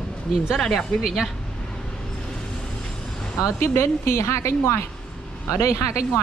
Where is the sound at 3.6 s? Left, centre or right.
Left.